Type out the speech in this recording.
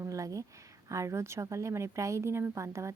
লাগে। আর রোজ সকালে মানে প্রায় দিন আমি পান্তা ভাত।